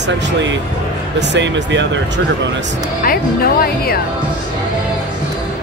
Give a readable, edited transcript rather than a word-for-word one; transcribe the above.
Essentially the same as the other trigger bonus. I have no idea.